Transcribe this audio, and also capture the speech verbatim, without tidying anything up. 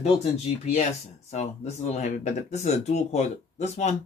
Built-in G P S. So this is a little heavy, but this is a dual core. This one.